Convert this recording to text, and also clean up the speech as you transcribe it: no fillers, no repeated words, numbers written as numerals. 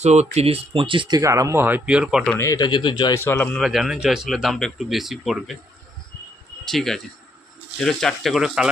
130-25 থেকে আরম্ভ হয় পিওর কটনে। এটা যেহেতু জয়সওয়াল, আপনারা জানেন জয়সওয়ালের দামটা একটু বেশি পড়বে, ঠিক আছে। এটা চারটে করে কালার।